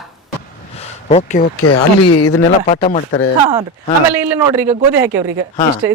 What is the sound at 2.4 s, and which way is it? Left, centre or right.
Speech, centre.